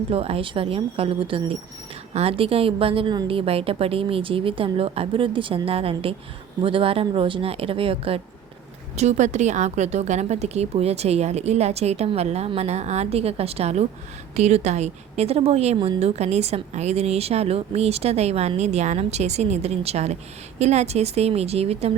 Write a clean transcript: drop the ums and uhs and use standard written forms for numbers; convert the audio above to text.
ఇంట్లో ఐశ్వర్యం కలుగుతుంది. ఆర్థిక ఇబ్బందుల నుండి బయటపడి మీ జీవితంలో అభివృద్ధి చెందాలంటే బుధవారం రోజున 21 జూపత్రి ఆకులతో గణపతికి పూజ చేయాలి. ఇలా చేయటం వల్ల మన ఆర్థిక కష్టాలు తీరుతాయి. నిద్రపోయే ముందు కనీసం 5 నిమిషాలు మీ ఇష్టదైవాన్ని ధ్యానం చేసి నిద్రించాలి. ఇలా చేస్తే మీ జీవితంలో.